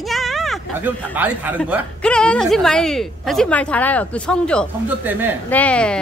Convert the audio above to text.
아, 그럼 말이 다른 거야? 그래, 당신 말 달아요. 그 성조. 성조 때문에? 네.